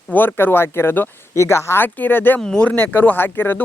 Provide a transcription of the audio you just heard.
Or ಕರು ಹಾಕಿರೋದು. ಈಗ ಹಾಕಿರೋದೇ ಮೂರನೇ ಕರು ಹಾಕಿರೋದು.